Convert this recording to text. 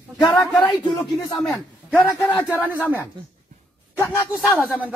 Gara-gara ideologine sampean, gara-gara ajarannya sampean. Gak ngaku salah sampean.